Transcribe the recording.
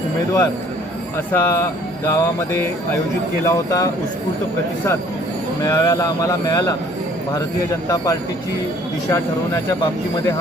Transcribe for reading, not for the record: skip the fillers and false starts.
उमेदवार असा गावामध्ये आयोजित केला होता. उत्स्फूर्त प्रतिसाद मेळाव्याला आम्हाला मिळाला. भारतीय जनता पार्टीची दिशा ठरवण्याच्या बाबतीमध्ये हा.